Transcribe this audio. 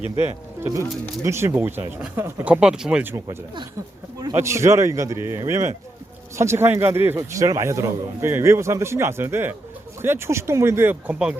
인데 저 눈치 좀 보고 있잖아요. 지금. 건빵도 주머니에 집어넣고 가잖아요. 아, 지랄해 인간들이. 왜냐면 산책하는 인간들이 지랄을 많이 하더라고요. 그러니까 외부 사람들 신경 안 쓰는데 그냥 초식동물인데 건빵.